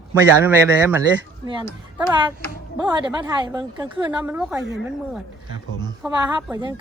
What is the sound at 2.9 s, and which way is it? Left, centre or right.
A woman's voice, centre.